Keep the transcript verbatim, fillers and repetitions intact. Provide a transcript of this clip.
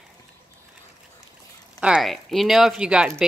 All right, you know if you got